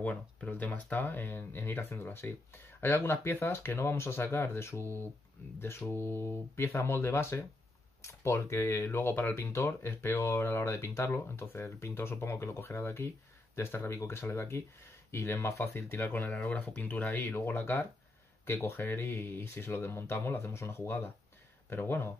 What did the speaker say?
Bueno, pero el tema está en ir haciéndolo así. Hay algunas piezas que no vamos a sacar de su pieza molde base, porque luego para el pintor es peor a la hora de pintarlo. Entonces el pintor supongo que lo cogerá de aquí, de este rabico que sale de aquí, y le es más fácil tirar con el aerógrafo pintura ahí y luego lacar, que coger y si se lo desmontamos le hacemos una jugada. Pero bueno,